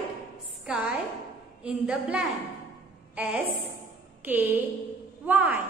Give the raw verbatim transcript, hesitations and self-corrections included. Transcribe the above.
Sky in the blank. S K Y.